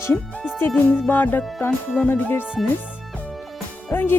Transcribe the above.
İstediğiniz bardaktan kullanabilirsiniz. Önce